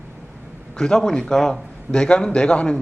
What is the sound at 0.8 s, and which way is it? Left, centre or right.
Speech, centre.